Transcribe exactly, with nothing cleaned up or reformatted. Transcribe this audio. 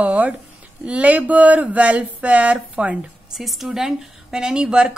Third, Labor Welfare Fund. See student, when any worker